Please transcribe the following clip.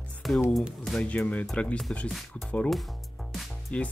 Z tyłu znajdziemy tracklistę wszystkich utworów. Jest